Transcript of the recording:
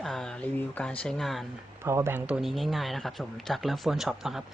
รีวิวการใช้งาน power bank ตัวนี้ง่ายๆนะครับผมจาก Love Phone Shop นะครับ